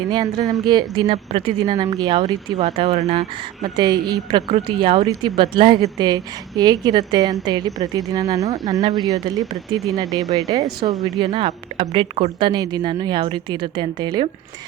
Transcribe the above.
ಅಂದರೆ ನಮಗೆ ಪ್ರತಿದಿನ ನಮಗೆ ಯಾವ ರೀತಿ ವಾತಾವರಣ ಮತ್ತು ಈ ಪ್ರಕೃತಿ ಯಾವ ರೀತಿ ಬದಲಾಗುತ್ತೆ, ಹೇಗಿರುತ್ತೆ ಅಂತ ಹೇಳಿ ಪ್ರತಿದಿನ ನಾನು ನನ್ನ ವಿಡಿಯೋದಲ್ಲಿ ಪ್ರತಿದಿನ day by day ವಿಡಿಯೋನ ಅಪ್ಡೇಟ್ ಕೊಡ್ತಾನೇ ಇದ್ದೀನಿ ನಾನು, ಯಾವ ರೀತಿ ಇರುತ್ತೆ ಅಂತ ಹೇಳಿ.